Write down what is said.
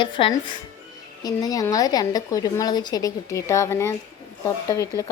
Friends, ഇന്ന് ഞങ്ങൾ രണ്ട് കുരുമുളക് ചെടി കിട്ടിയിട്ടോ. അവന് തൊട്ട വീട്ടിൽ.